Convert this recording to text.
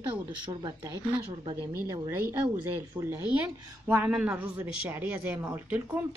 ودي الشوربة بتاعتنا، شوربة جميلة ورايقه وزي الفل اهي. وعملنا الرز بالشعريه زي ما قلت لكم.